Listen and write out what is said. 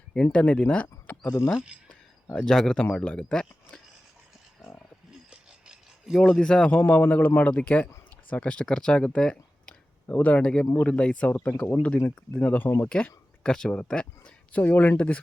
8ನೇ ದಿನ ಅದನ್ನು ಜಾಗೃತ ಮಾಡಲಾಗುತ್ತೆ. 7 ದಿವಸ ಹೋಮ ಹವನಗಳು ಮಾಡೋದಕ್ಕೆ ಸಾಕಷ್ಟು ಖರ್ಚಾಗುತ್ತೆ. ಉದಾಹರಣೆಗೆ 3,000ರಿಂದ 5,000 ತನಕ ಒಂದು ದಿನದ ಹೋಮಕ್ಕೆ ಖರ್ಚು ಬರುತ್ತೆ. ಸೊ 7-8 ದಿವಸ.